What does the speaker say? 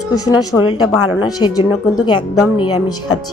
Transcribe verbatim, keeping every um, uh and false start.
কুসুনার শরীরটা ভালো না, সেই জন্য কিন্তু একদম নিরামিষ খাচ্ছি।